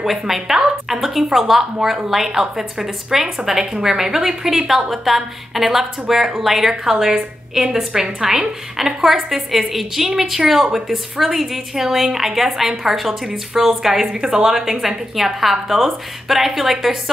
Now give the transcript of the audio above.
With my belt. I'm looking for a lot more light outfits for the spring so that I can wear my really pretty belt with them, and I love to wear lighter colors in the springtime. And of course, this is a jean material with this frilly detailing. I guess I am partial to these frills, guys, because a lot of things I'm picking up have those, but I feel like they're so